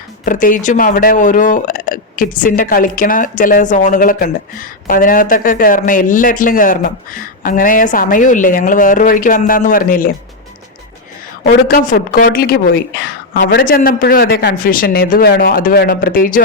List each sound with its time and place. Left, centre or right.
0.3 s speech: left
11.4 s speech: left